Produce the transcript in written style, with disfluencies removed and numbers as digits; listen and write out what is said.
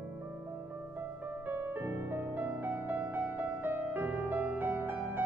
(no speech)